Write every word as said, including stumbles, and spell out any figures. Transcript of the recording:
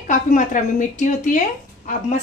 काफ़ी मात्रा में मिट्टी होती है। आप।